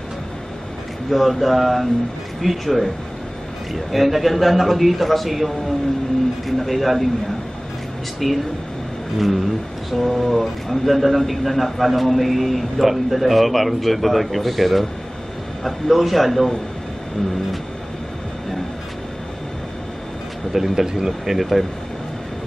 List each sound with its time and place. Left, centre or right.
1.1 s speech: centre
8.2 s speech: centre
20.5 s speech: centre
20.8 s speech: centre
21.3 s speech: centre